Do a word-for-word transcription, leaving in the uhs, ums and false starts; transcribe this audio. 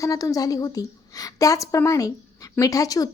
झाली होती, त्याचप्रमाणे मिठाची.